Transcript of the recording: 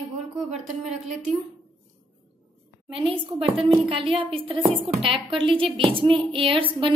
घोल को बर्तन में रख लेती हूँ। मैंने इसको बर्तन में निकाल लिया। आप इस तरह से इसको टैप कर लीजिए, बीच में एयर्स बने।